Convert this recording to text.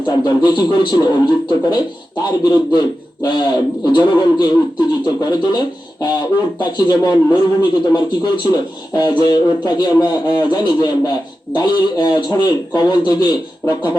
তার দলকে কি করেছিল? অভিযুক্ত করে তার বিরুদ্ধে জনগণকে উত্তেজিত করে তোলে। উট পাখি যেমন মরুভূমিতে তোমার কি করেছিল, যে উট পাখি আমরা জানি যে আমরা বালির ঝড়ের কবল থেকে রক্ষা।